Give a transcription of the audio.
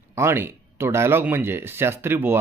आणि तो डायलॉग म्हणजे शास्त्री बुवा.